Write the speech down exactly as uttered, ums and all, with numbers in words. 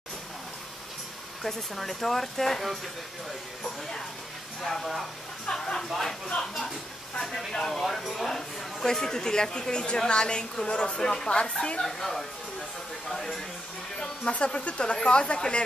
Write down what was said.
Queste sono le torte. Questi tutti gli articoli di giornale in cui loro sono apparsi. Ma soprattutto la cosa che le